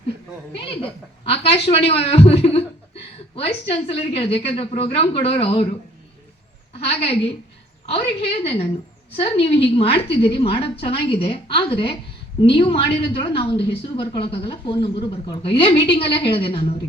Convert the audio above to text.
ಹೇಳಿದ್ದೆ. ಆಕಾಶವಾಣಿ ವೈಸ್ ಚಾನ್ಸಲರ್ಗೆ ಹೇಳಿದೆ, ಯಾಕಂದ್ರೆ ಪ್ರೋಗ್ರಾಮ್ ಕೊಡೋರು ಅವರು. ಹಾಗಾಗಿ ಅವ್ರಿಗೆ ಹೇಳಿದೆ ನಾನು, ಸರ್, ನೀವು ಹೀಗೆ ಮಾಡ್ತಿದ್ದೀರಿ, ಮಾಡೋದು ಚೆನ್ನಾಗಿದೆ, ಆದರೆ ನೀವು ಮಾಡಿರೋದ್ರೊಳಗೆ ನಾವೊಂದು ಹೆಸರು ಬರ್ಕೊಳಕ್ಕಾಗಲ್ಲ, ಫೋನ್ ನಂಬರು ಬರ್ಕೊಳಕ್ಕಾಗಲ್ಲ. ಇದೇ ಮೀಟಿಂಗಲ್ಲೇ ಹೇಳಿದೆ ನಾನು ಅವ್ರಿಗೆ.